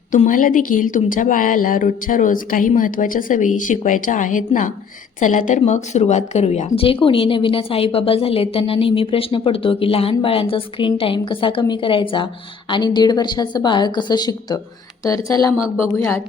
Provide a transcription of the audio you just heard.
तुम्हाला देखील तुमच्या बाळाला रोजच्या रोज काही महत्त्वाच्या सवयी शिकवायच्या आहेत ना? चला तर मग सुरुवात करूया. जे कोणी नवीनच आई-बाबा झाले त्यांना नेहमी प्रश्न पडतो की लहान बाळांचा स्क्रीन टाईम कसा कमी करायचा आणि 1.5 वर्षाचं बाळ कसं शिकतं. तर चला मग बघूयात.